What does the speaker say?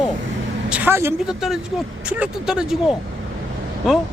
차 연비도 떨어지고 출력도 떨어지고.